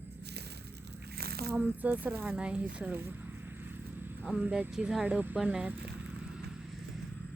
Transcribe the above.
आमचंच रान आहे हे सर्व. आंब्याची झाडं पण आहेत.